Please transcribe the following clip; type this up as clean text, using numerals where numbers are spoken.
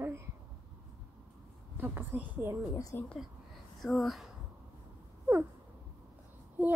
Jag hoppas ni ser, men jag ser inte. Så.